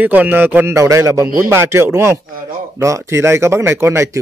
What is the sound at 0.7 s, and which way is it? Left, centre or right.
Speech, right.